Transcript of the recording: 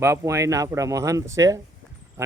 બાપુ અહીંના આપણા મહંત છે.